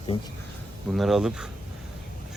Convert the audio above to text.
Bunları alıp.